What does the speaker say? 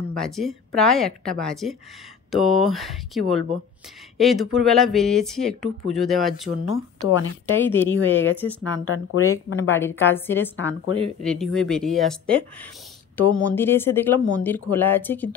বাজে, প্রায় 1টা বাজে। তো কি বলবো, এই দুপুরবেলা বেরিয়েছি একটু পুজো দেওয়ার জন্য। তো অনেকটাই দেরি হয়ে গেছে স্নান টান করে, মানে বাড়ির কাজ সেরে স্নান করে রেডি হয়ে বেরিয়ে আসতে। তো মন্দিরে এসে দেখলাম মন্দির খোলা আছে, কিন্তু।